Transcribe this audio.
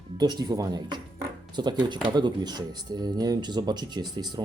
Do szlifowania idzie. Co takiego ciekawego tu jeszcze jest? Nie wiem, czy zobaczycie z tej strony.